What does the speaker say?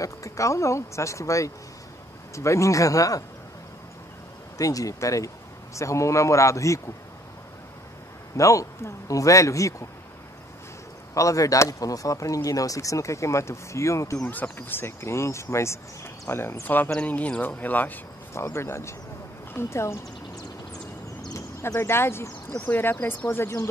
É qualquer carro não. Você acha que vai me enganar? Entendi, pera aí. Você arrumou um namorado rico? Não? Não. Um velho rico? Fala a verdade, pô, não vou falar pra ninguém não. Eu sei que você não quer queimar teu filme, só porque você é crente, mas olha, não vou falar pra ninguém não, relaxa. Fala a verdade. Então, na verdade, eu fui orar pra esposa de um